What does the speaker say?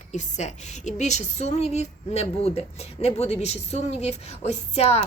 І все. І більше сумнівів не буде. Не буде більше сумнівів. Ось ця.